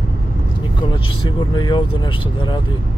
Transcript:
Nikola će sigurno i ovde nešto da radi.